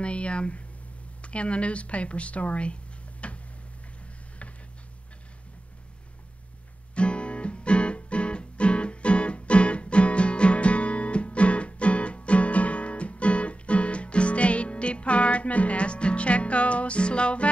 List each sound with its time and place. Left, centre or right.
0.0 s speech: left
7.0 s music: left